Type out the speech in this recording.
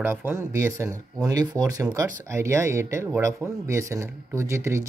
Vodafone, BSNL. Only 4 SIM cards: Idea, Airtel, Vodafone, BSNL. 2G, 3G.